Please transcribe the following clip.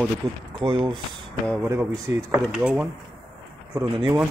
All the good coils, whatever we see it's good on the old one, put on the new one.